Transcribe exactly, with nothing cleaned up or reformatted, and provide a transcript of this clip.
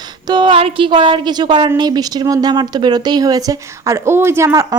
তো আর কি করার, কিছু করার নেই, বৃষ্টির মধ্যে আমার তো বেরোতেই হয়েছে। আর ওই যে আমার।